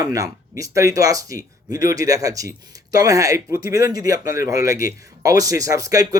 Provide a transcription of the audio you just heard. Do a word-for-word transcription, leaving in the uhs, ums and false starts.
নাম। বিস্তারিত আসছি, ভিডিওটি দেখাচ্ছি। তবে হ্যাঁ, এই প্রতিবেদন যদি আপনাদের ভালো লাগে অবশ্যই সাবস্ক্রাইব।